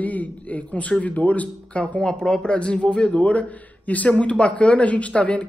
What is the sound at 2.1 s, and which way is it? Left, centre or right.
A man's voice, centre.